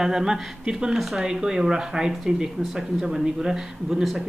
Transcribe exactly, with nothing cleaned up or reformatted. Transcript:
बाजारमा त्रिपन्न सयको एउटा हाइट चाहिँ देख्न सकिन्छ भन्ने कुरा बुझ्न सकिन्छ।